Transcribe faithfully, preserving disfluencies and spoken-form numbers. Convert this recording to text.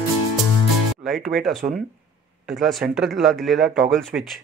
Light weight असून याला सेंटरला दिलेला टॉगल स्विच.